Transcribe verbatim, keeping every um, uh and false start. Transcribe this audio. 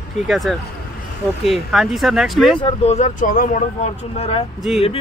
ठीक है sir, okay. हाँ जी सर, नेक्स्ट में? ये सर दो हज़ार चौदह मॉडल फॉर्च्यूनर है। जी। ये भी।